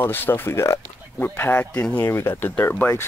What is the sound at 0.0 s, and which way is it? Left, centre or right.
Speech, left.